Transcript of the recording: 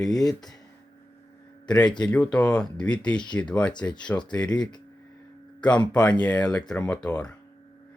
Привіт. 3 лютого 2026 рік. Компанія Електромотор.